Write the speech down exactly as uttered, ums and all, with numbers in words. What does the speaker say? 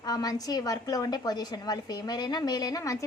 మంచి వర్క్లో ఉండే పొజిషన్. వాళ్ళు ఫీమేల్ అయినా మేల్ అయినా మంచి.